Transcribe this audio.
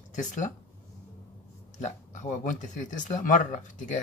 تسلا، لا هو 0.3 تسلا، مرة في اتجاه.